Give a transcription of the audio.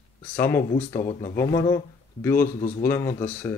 Само во уставот на ВМРО било дозволено да се